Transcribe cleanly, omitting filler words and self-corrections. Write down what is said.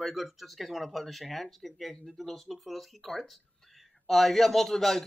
Very good, just in case you want to punish your hand. Just look for those key cards. If you have multiple value, you